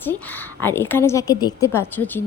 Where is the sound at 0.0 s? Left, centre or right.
Centre.